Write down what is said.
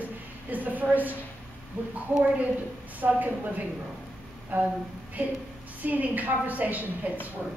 Is the first recorded sunken living room. Pit seating conversation pits were.